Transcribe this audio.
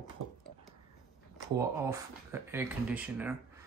Pull off the air conditioner.